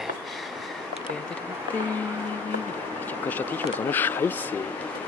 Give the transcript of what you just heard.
Ich hab kein Stativ mehr, so eine Scheiße.